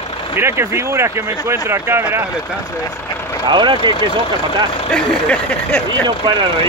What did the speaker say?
Mirá qué figuras que me encuentro acá, mirá. Ahora que sos capataz. Vino para reír.